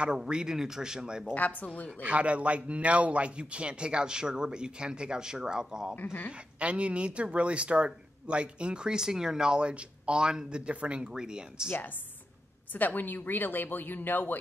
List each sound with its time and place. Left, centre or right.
0.3 s speech: centre
1.3 s speech: left
2.0 s a man's voice: right; by 5.9 s centre
6.6 s a man's voice: right; by 11.7 s centre
12.7 s speech: left